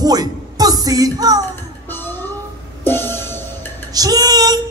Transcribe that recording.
会不是。是。